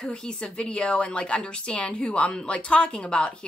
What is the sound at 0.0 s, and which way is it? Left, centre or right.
A woman's voice, centre.